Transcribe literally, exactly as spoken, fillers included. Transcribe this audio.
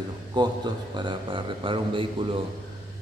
Los costos para, para reparar un vehículo.